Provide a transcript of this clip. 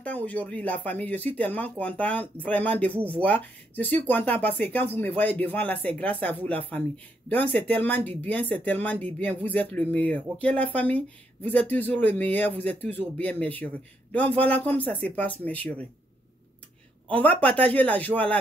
Aujourd'hui, la famille, je suis tellement content vraiment de vous voir. Je suis content parce que quand vous me voyez devant là, c'est grâce à vous, la famille. Donc, c'est tellement du bien, c'est tellement du bien. Vous êtes le meilleur. Ok, la famille? Vous êtes toujours le meilleur, vous êtes toujours bien, mes chéris. Donc, voilà comme ça se passe, mes chéris. On va partager la joie là.